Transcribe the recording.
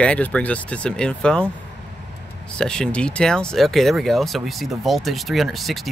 Okay, just brings us to some info. Session details. Okay, there we go. So we see the voltage, 360